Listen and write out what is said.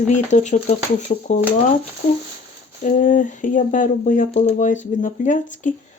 Квіточу таку шоколадку я беру, бо я поливаю собі на пляцки.